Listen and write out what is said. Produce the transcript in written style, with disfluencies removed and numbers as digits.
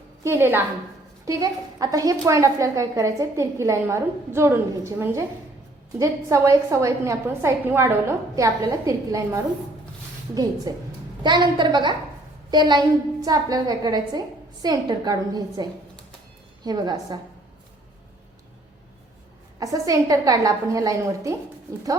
केलेला आहे. ठीक आहे. आता हे पॉईंट आपल्याला काय करायचं आहे, तिरकी लाईन मारून जोडून घ्यायचे. म्हणजे जे 1.25 1.25ने आपण साईडने वाढवलं ते आपल्याला तिरकी लाईन मारून घ्यायचं आहे. त्यानंतर बघा, त्या लाईनचं आपल्याला काय करायचं आहे, सेंटर काढून घ्यायचं आहे. हे बघा, असं सेंटर काढला आपण ह्या लाईनवरती इथं.